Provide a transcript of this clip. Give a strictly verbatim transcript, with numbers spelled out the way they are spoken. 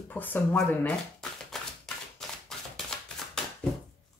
Pour ce mois de mai.